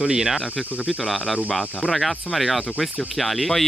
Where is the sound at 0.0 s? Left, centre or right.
Centre.